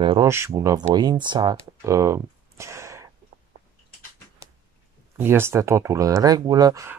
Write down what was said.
Generoși, bunăvoința, este totul în regulă.